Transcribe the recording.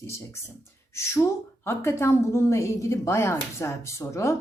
Diyeceksin. Şu hakikaten bununla ilgili bayağı güzel bir soru.